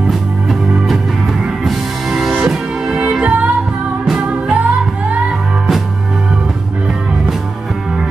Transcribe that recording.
She don't know no lover.